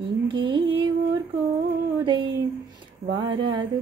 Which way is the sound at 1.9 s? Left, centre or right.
Centre.